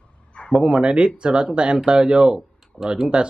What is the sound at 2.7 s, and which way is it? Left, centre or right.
Speech, left.